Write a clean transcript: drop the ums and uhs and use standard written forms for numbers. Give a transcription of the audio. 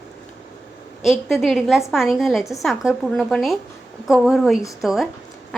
1 ते 1.5 ग्लास पाणी घालायचं, साखर पूर्णपणे कव्हर होईस्तोवर.